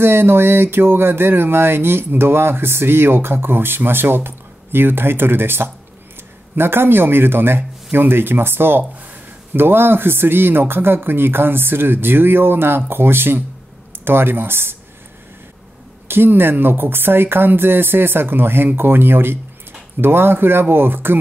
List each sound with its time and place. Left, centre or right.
0.0 s speech: right
16.1 s speech: right